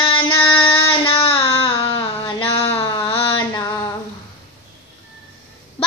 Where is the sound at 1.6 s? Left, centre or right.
Left.